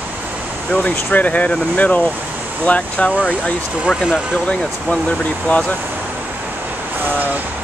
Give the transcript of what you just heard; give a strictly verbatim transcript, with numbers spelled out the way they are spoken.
Building straight ahead in the middle, Black Tower. I, I used to work in that building. It's One Liberty Plaza. Uh,